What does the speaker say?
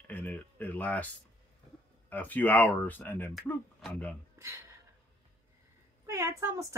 And it lasts a few hours and then bloop, I'm done. But yeah, it's almost